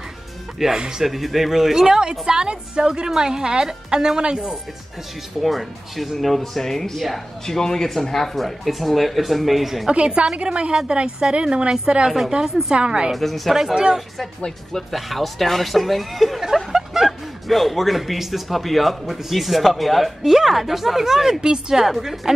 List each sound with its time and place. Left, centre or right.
0.6 s a woman's voice: centre
1.0 s a woman's voice: centre; by 4.6 s right
5.4 s speech: centre
9.8 s a woman's voice: right
12.4 s a woman's voice: centre
12.7 s a woman's voice: right
13.1 s speech: centre
14.9 s speech: centre
21.8 s a woman's voice: centre